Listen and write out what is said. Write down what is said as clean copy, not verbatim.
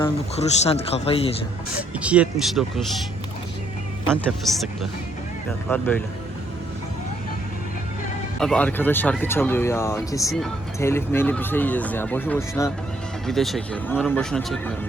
Ben bu kuruş sent kafayı yiyeceğim. 2.79. Antep fıstıklı. Fiyatlar böyle. Abi arkada şarkı çalıyor ya. Kesin telif melif bir şey yiyeceğiz ya. Boşu boşuna video çekiyorum. Umarım boşuna çekmiyorum.